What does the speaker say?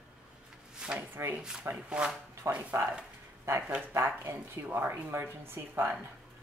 23, 24, 25. That goes back into our emergency fund.